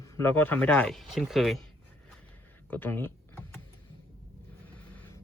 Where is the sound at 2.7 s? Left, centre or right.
Centre.